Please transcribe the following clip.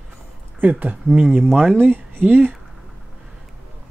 Это минимальный и